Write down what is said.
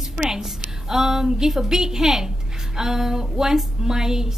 Friends give a big hand once my